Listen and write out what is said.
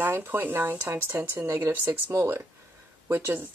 9.9 times 10 to the negative 6 molar, which is